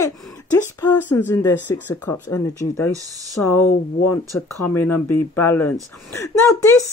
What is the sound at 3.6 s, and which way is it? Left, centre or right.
Speech, left.